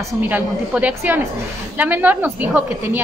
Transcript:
Asumir algún tipo de acciones. La menor nos dijo que tenía